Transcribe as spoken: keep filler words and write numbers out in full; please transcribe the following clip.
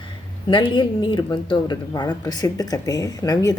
ನಲ್ಲಿಯಲ್ಲಿ ನೀರು ಬಂತು ಅವರದ್ದು ಭಾಳ ಪ್ರಸಿದ್ಧ ಕತೆ. ನವ್ಯದ.